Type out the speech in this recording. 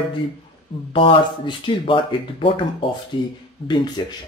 The bars, the steel bar at the bottom of the beam section.